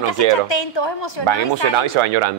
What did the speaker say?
No quiero. Chataing, todos emocionados. Van emocionados y se van llorando.